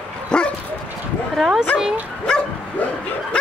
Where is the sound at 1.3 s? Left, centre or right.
Centre.